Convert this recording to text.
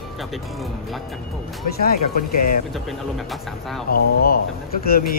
กับเด็กหนุ่มรักกันเปล่าวะ ไม่ใช่กับคนแก่ มันจะเป็นอารมณ์แบบรักสามเศร้า อ๋อ ก็คือมี